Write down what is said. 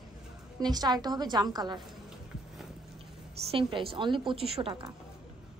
Next আরেকটা হবে জাম colour, same price, only 2500 টাকা।